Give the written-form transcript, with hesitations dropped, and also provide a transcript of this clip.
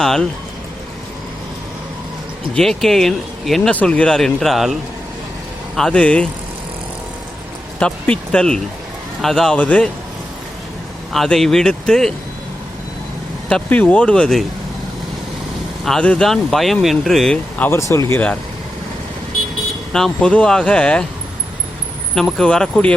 ஆனால் ஜேகே என்ன சொல்கிறார் என்றால், அது தப்பித்தல், அதாவது அதை விடுத்து தப்பி ஓடுவது, அதுதான் பயம் என்று அவர் சொல்கிறார். நாம் பொதுவாக நமக்கு வரக்கூடிய